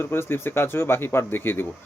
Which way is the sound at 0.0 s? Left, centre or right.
Left.